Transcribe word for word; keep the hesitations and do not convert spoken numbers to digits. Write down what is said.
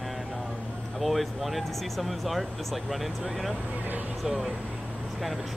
And um, I've always wanted to see some of his art, just like run into it, you know? So it's kind of a treat.